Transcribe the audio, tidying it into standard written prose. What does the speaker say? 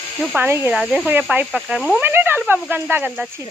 क्यों पानी गिरा? देखो ये पाइप पकड़, मुंह में नहीं डाल बाबू, गंदा गंदा छी।